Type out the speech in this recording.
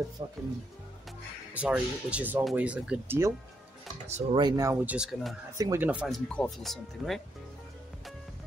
Fucking sorry, which is always a good deal. So right now we're just gonna, I think we're gonna find some coffee or something, right?